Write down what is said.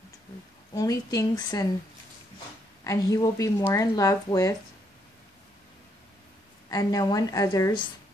Only things and he will be more in love with and no one others.